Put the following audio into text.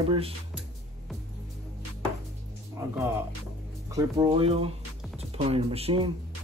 I got clipper oil to put on your machine.